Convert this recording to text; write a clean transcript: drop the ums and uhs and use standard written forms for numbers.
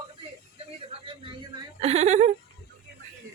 ปกติจะมีแต่พักเอ็นในใช่ไหม